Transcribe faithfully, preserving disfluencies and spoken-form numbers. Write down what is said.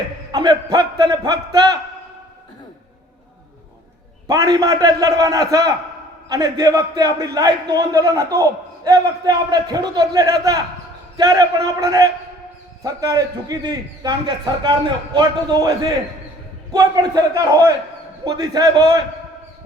અમે ફક્ત ને ફક્ત પાણી માટે જ લડવાના છે. અને જે વખતે આપણી લાઇટનું આંદોલન હતું, એ વખતે આપણે ખેડૂતો જ લડ્યા હતા, ત્યારે પણ આપણને સરકારે ઝૂકી હતી, કારણ કે સરકારને ઓટ જોવે છે. કોઈ પણ સરકાર હોય, મોદી સાહેબ હોય.